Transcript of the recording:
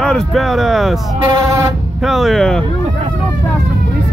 That is badass. Hell yeah. Dude, that's an old-fashioned police.